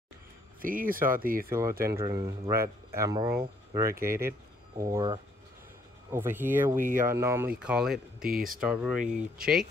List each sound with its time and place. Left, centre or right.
0.6 s speech: right
1.5 s speech: centre
3.9 s speech: right
4.7 s speech: centre
6.8 s speech: right
7.1 s speech: centre